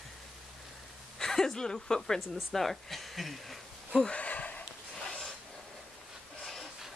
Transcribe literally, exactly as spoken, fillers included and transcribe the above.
His little footprints in the snow.